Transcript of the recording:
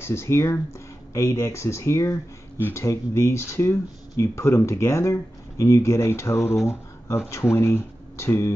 Is here, 8x is here. You take these two, you put them together, and you get a total of 22.